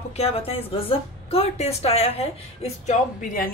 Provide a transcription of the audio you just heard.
आपको क्या बताएं, इस गजब का टेस्ट आया है इस चॉप बिरयानी।